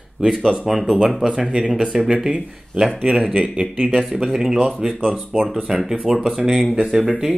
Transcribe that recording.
which correspond to 1% hearing disability. Left ear has a 80 decibel hearing loss, which correspond to 74% hearing disability.